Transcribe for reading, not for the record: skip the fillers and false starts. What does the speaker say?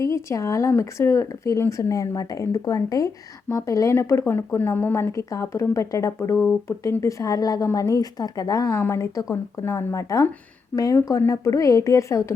చాలా mixed feelings ఉన్నాయన్నమాట. ఎందుకు అంటే మా పెళ్ళైనప్పుడు కొనుక్కున్నాము. మనకి కాపురం పెట్టేటప్పుడు పుట్టింటి సారిలాగా మనీ ఇస్తారు కదా, ఆ మనీతో కొనుక్కున్నాం అనమాట. మేము కొన్నప్పుడు 8 ఇయర్స్ అవుతుంది.